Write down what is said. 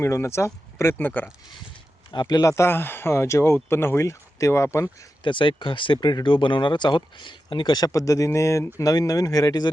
मिळवण्याचा प्रयत्न करा. आपल्याला आता जेव्हा उत्पन्न होईल तेव्हा आपण त्याचा एक सेपरेट व्हिडिओ बनवणारच आहोत आणि कशा पद्धतीने नवीन नवीन व्हेरायटी जरी.